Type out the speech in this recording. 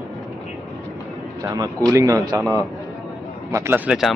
చాలా కూలింగ్, చాలా బట్టలు అసలే చాలా.